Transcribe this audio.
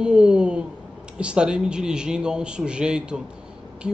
Como estarei me dirigindo a um sujeito que